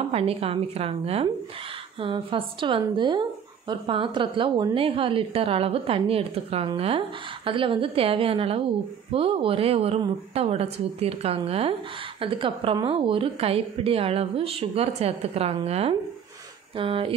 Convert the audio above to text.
பண்ணி காமிக்கிறாங்க. ஃபஸ்ட்டு வந்து ஒரு பாத்திரத்தில் 1.25 லிட்டர் அளவு தண்ணி எடுத்துக்கிறாங்க. அதில் வந்து தேவையான அளவு உப்பு, ஒரே ஒரு முட்டை உடச்சி ஊற்றிருக்காங்க. அதுக்கப்புறமா ஒரு கைப்பிடி அளவு சுகர் சேர்த்துக்கிறாங்க.